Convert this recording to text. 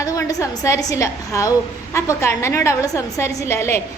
അതുകൊണ്ട് സംസാരിച്ചില്ല. ഹാവു, അപ്പൊ കണ്ണനോട് അവൾ സംസാരിച്ചില്ല അല്ലേ?